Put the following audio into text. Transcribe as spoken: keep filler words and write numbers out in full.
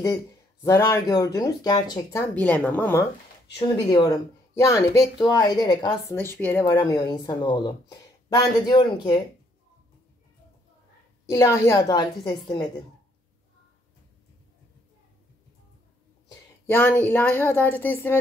Zarar gördünüz gerçekten bilemem ama şunu biliyorum. Yani beddua ederek aslında hiçbir yere varamıyor insanoğlu. Ben de diyorum ki ilahi adalete teslim edin. Yani ilahi adalete teslim